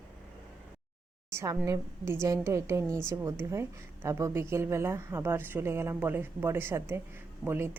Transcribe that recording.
সামনে ডিজাইনটা এটাই নিয়েছে বৌদিভাই। তারপর বিকেলবেলা আবার চলে গেলাম বরের সাথে বলি।